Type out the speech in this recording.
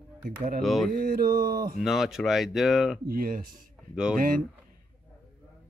It got a little notch right there. Yes. Goes. Then.